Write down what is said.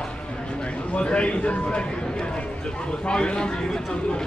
We'll tell you just a second. We'll call your number. You get something.